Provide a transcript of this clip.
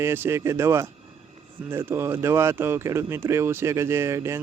એ છે કે દવા. તો દવા તો ખેડૂત મિત્રો એવું છે કે જે.